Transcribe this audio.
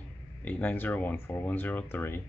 8901 4103.